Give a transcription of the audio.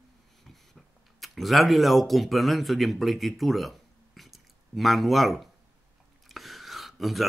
Zarile au o componență din pletitură, manual.